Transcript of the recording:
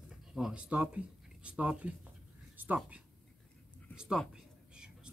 Ó, stop, stop, stop, stop.